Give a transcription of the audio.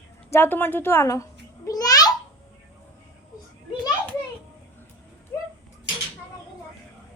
যাও, তোমার জুতো আনো। বিলাই বিলাই।